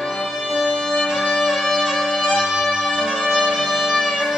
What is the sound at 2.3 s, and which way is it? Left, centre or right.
Music, centre.